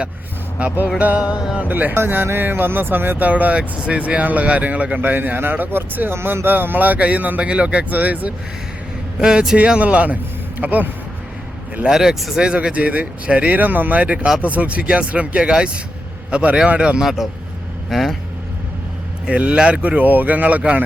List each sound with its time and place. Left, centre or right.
0.6 s speech: right
1.5 s speech: right
2.2 s speech: right
3.2 s speech: right
4.9 s speech: right
9.1 s speech: centre; by 10.8 s right
11.9 s speech: centre
12.5 s speech: right
17.0 s speech: centre
19.2 s speech: right
20.0 s speech: right